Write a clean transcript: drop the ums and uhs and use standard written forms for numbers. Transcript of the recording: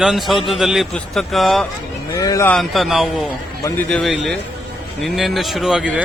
ವಿಧಾನಸೌಧದಲ್ಲಿ ಪುಸ್ತಕ ಮೇಳ ಅಂತ ನಾವು ಬಂದಿದ್ದೇವೆ. ಇಲ್ಲಿ ನಿನ್ನೆಯಿಂದ ಶುರುವಾಗಿದೆ.